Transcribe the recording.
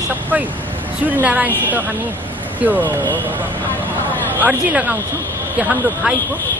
सबै सूर्यनारायणसित हामी त्यो अर्जी लगाउँछौँ कि हाम्रो भाइको।